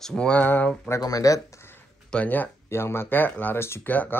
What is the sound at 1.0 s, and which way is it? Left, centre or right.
Speech, left.